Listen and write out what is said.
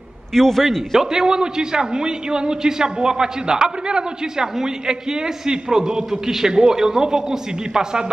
e o verniz. Eu tenho uma notícia ruim e uma notícia boa pra te dar. A primeira notícia ruim é que esse produto que chegou, eu não vou conseguir passar.